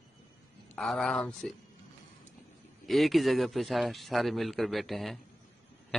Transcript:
आराम से एक ही जगह पे सारे मिलकर बैठे हैं।